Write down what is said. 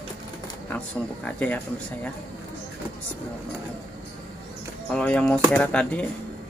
Langsung buka aja ya pemirsa ya. Bismillahirrahmanirrahim. Kalau yang monstera tadi